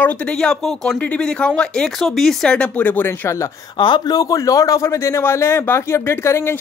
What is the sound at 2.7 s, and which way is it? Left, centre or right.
Speech, left.